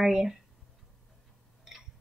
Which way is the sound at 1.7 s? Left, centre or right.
Centre.